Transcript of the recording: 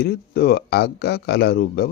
বিরুদ্ধ আজ্ঞা কালারূপ।